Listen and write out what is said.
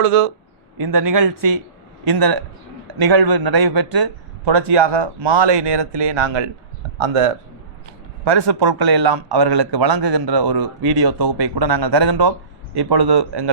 இப்பொழுது இந்த நிகழ்வு நிறைவு பெற்று தொடர்ச்சியாக மாலை நேரத்திலே நாங்கள் அந்த பரிசு பொருட்களை எல்லாம் அவர்களுக்கு வழங்குகின்ற ஒரு வீடியோ தொகுப்பை கூட நாங்கள் தருகின்றோம். இப்பொழுது எங்கள்.